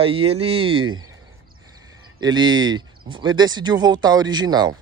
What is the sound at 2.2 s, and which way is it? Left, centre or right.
A man's voice, centre.